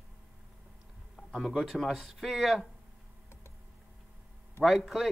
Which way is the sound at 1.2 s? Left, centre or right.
Left.